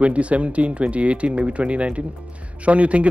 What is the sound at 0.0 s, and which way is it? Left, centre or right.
Speech, right.